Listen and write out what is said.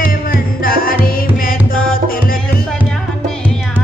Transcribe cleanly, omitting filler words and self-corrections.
भंडारी, मैं तो तिलक सजाने।